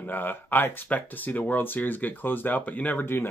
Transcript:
I expect to see the World Series get closed out, but you never do know.